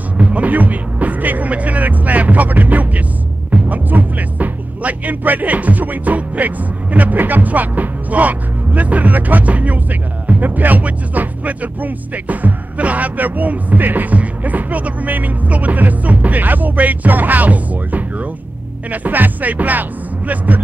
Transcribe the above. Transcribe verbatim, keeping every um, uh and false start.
A mutant, escaped from a genetics lab covered in mucus. I'm toothless, like inbred hicks chewing toothpicks in a pickup truck, drunk, listening to country music, and pale witches on splintered broomsticks. Then I'll have their womb stitched and spill the remaining fluids in a soup dish. I will raid your house. Hello, boys and girls. In a sachet blouse, blistered.